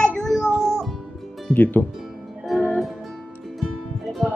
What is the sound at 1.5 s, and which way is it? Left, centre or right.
Speech, left.